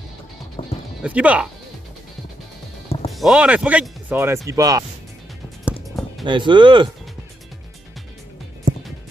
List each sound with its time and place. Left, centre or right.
0.6 s music: centre
1.0 s speech: centre
3.1 s speech: centre
5.7 s music: centre
6.2 s speech: centre